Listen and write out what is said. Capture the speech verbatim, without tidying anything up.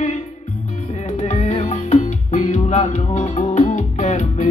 Perdeu e o ladrão roubou o que era meu.